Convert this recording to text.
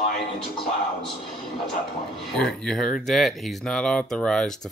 Into clouds at that point. You heard that? He's not authorized to